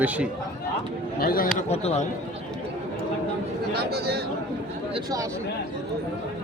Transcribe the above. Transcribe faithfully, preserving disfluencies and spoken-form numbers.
বেশি। ভাইজান, এটা কত ভাই? একশো আশি।